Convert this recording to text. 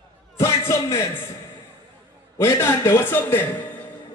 Find something else. Where down there? What's up there?